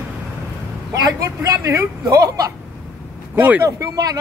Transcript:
Barrigudo já me riu de novo, mano. Cuida. Não filmar.